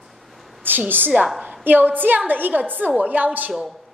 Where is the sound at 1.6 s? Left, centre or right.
Right.